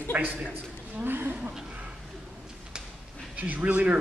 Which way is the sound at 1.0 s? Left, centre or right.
Right.